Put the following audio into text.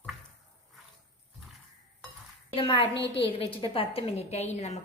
ഇത് മാരിനേറ്റ് ചെയ്ത് വെച്ചിട്ട് 10 മിനിറ്റായി. ഇനി നമുക്ക്